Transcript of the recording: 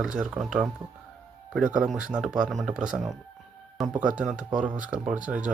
చేరుకున్న ట్రంప్. పీడకల ముగిసిందంటూ పార్లమెంట్లో ప్రసంగం. ట్రంప్కు అత్యున్నత పౌర పురస్కారం ప్రకటించిన ఇజ్రాయెల్.